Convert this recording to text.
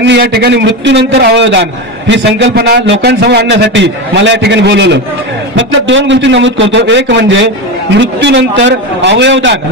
या ठिकाणी मृत्यूनंतर अवयवदान ही संकल्पना लोकांसमोर आणण्यासाठी मला या ठिकाणी बोलवलं. फक्त दोन गोष्टी नमूद करतो. एक म्हणजे मृत्यूनंतर अवयवदान.